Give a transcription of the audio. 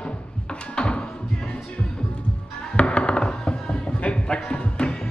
Okej, tack.